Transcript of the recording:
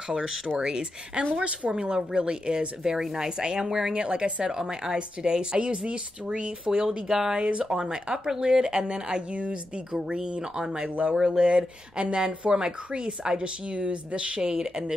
Color Stories. And Laura's formula really is very nice. I am wearing it, like I said, on my eyes today. I use these three foiled guys on my upper lid, and then I use the green on my lower lid. And then for my crease, I just use this shade and this